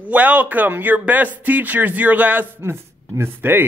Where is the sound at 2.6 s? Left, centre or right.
Right.